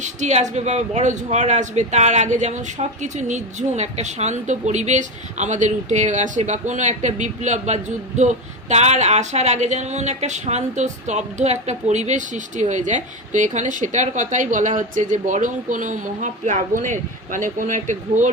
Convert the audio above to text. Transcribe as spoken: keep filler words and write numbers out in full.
বৃষ্টি আসবে বা বড় ঝড় আসবে, তার আগে যেমন সব কিছু নিঝুম একটা শান্ত পরিবেশ আমাদের উঠে আসে, বা কোনো একটা বিপ্লব বা যুদ্ধ তার আসার আগে যেমন একটা শান্ত স্তব্ধ একটা পরিবেশ সৃষ্টি হয়ে যায়, তো এখানে সেটার কথাই বলা হচ্ছে যে বরং কোনো মহাপ্লাবনের, মানে কোনো একটা ঘোর।